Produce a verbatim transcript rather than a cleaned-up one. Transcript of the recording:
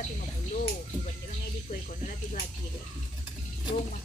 lima puluh. Buat bilang di kue kono lah tiga hati deh. Rumah.